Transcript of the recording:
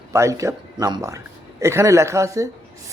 Pile cap number. এখানে লেখা আছে।